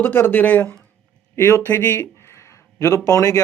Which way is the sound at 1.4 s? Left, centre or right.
Left.